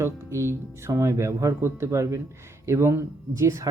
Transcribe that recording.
এই সময় ব্যবহার করতে পারবেন এবং যে।